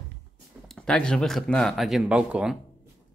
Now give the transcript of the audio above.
Также выход на один балкон.